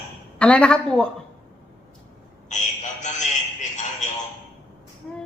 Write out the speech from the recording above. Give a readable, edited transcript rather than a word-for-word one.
อะไรนะครับปู่ ให้กลับนั่นแน่เลขหางเดียว